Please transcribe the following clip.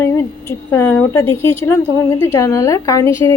আমি ওটা দেখিয়েছিলাম, তখন কিন্তু জানালার কার্নিশে।